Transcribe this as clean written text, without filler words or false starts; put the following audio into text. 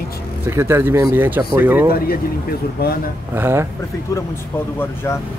Secretaria de Meio Ambiente apoiou. Secretaria de Limpeza Urbana. Prefeitura Municipal do Guarujá.